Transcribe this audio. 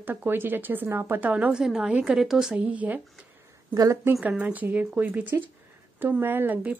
तक कोई चीज़ अच्छे से ना पता हो ना उसे ना ही करे तो सही है, गलत नहीं करना चाहिए कोई भी चीज़। तो मैं लग गई।